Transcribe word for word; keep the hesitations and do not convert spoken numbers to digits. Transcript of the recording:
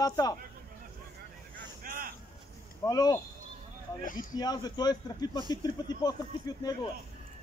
Вало! Абе, випни аз, той е страхлив, ма ти три пъти по-страхлив и от него, бе.